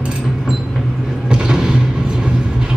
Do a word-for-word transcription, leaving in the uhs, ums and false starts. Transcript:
(no speech)